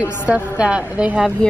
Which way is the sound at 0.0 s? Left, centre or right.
Centre.